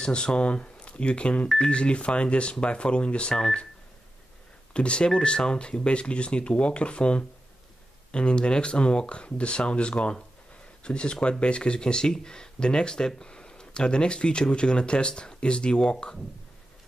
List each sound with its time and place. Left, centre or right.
0.0 s speech: left
4.7 s speech: left